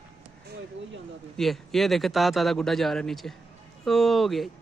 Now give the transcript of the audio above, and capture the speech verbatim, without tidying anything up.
ये ये देखे, ताज़ा ताज़ा गुड्डा जा रहा है नीचे, हो गया।